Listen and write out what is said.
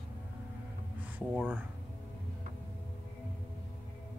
4.